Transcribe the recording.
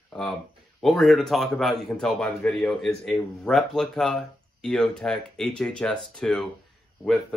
What we're here to talk about, you can tell by the video, is a replica EOTech HHS2 with the